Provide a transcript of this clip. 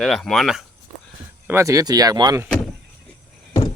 ได้ล่ะหมอนน่ะ มาถือสิอยากหมอน